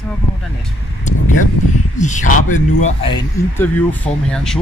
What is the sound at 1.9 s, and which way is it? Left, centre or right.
Speech, left.